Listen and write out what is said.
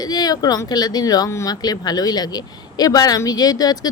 যাই হোক, রং খেলার দিন রং মাখলে ভালোই লাগে। এবার আমি যেহেতু আজকে